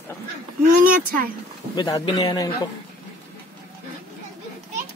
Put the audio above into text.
नहीं अच्छा है। अभी दांत भी नहीं है ना इनको।